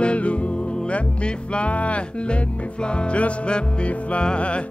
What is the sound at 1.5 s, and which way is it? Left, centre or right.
Music, left.